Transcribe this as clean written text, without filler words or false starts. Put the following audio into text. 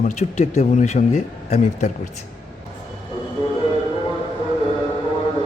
আমার ছোট্ট একটা বোনের সঙ্গে আমি ইফতার করছি।